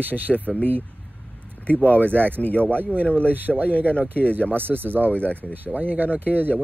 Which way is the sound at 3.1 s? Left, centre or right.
Right.